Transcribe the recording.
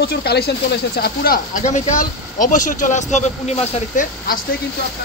প্রচুর কালেকশন চলে এসেছে। আপুরা আগামীকাল অবশ্যই চলে আসতে হবে পূর্ণিমা শাড়িতে। আসতে কিন্তু আপনারা।